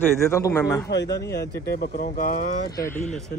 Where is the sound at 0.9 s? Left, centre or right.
Left.